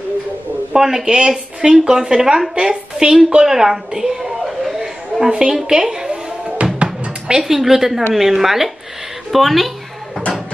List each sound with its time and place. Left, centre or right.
0.7 s a woman's voice: centre
3.3 s a sound: centre
5.3 s a woman's voice: right
6.6 s drum: right
7.3 s a woman's voice: centre